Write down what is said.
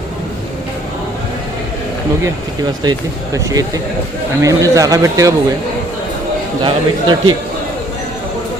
बघूया किती वाजता येते, कशी येते आणि मेन म्हणजे जागा भेटते का बघूया. जागा भेटते तर ठीक.